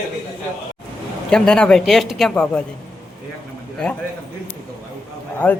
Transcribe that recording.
કેમ ધનાભાઈ, ટેસ્ટ કેમ પાવભાજી? હે? હવે.